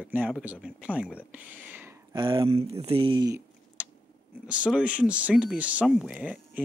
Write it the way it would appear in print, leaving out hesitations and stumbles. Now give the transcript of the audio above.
Now because I've been playing with it. The solutions seem to be somewhere.